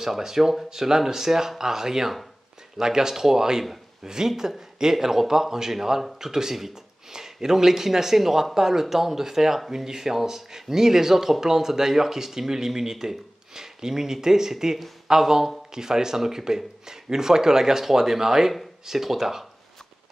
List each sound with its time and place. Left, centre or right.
0.0 s speech: centre